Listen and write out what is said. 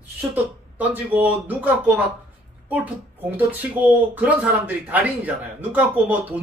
슛도 던지고 눈 감고 막 골프 공도 치고 그런 사람들이 달인이잖아요. 눈 감고 뭐 돈.